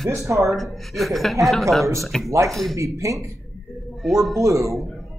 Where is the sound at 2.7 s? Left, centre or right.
Right.